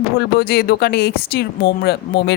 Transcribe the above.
বলবো যে দোকানে এক্সটির মোমের।